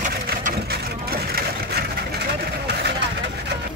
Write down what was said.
Red Cross. Yeah, Red Cross.